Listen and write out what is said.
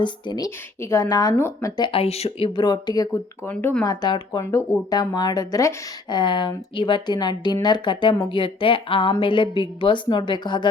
ಈಗ ನಾನು ಮತ್ತು ಐಶು ಇಬ್ಬರು ಒಟ್ಟಿಗೆ ಕೂತ್ಕೊಂಡು ಮಾತಾಡಿಕೊಂಡು ಊಟ ಮಾಡಿದ್ರೆ ಇವತ್ತಿನ ಡಿನ್ನರ್ ಕತೆ ಮುಗಿಯುತ್ತೆ. ಆಮೇಲೆ ಬಿಗ್ ಬಾಸ್ ನೋಡಬೇಕು. ಹಾಗಾಗಿ.